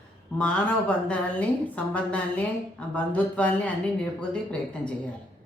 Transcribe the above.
మానవ బంధాల్ని, సంబంధాల్ని, బంధుత్వాల్ని అన్నీ నిలుపుకునే ప్రయత్నం చేయాలి.